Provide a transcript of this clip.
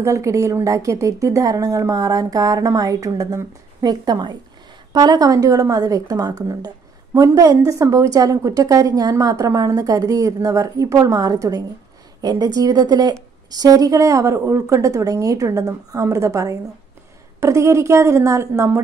ആളുകൾക്കിടയിൽ ഉണ്ടാക്കിയ തെറ്റിദ്ധാരണകൾ മാറാൻ കാരണമായിട്ടുണ്ടെന്നും വ്യക്തമായി. പല കമന്റുകളും അത് വ്യക്തമാക്കുന്നുണ്ട്. മുൻപ് എന്ത് സംഭവിച്ചാലും കുറ്റക്കാരി ഞാൻ മാത്രമാണെന്ന് കരുതിയിരുന്നവർ ഇപ്പോൾ മാറിത്തുടങ്ങി. എന്റെ ജീവിതത്തിലെ ശരികളെ അവർ ഉൾക്കൊണ്ട് തുടങ്ങിയിട്ടുണ്ടെന്നും അമൃത പറയുന്നു. പ്രതികരിക്കാതിരുന്നാൽ നമ്മുടെ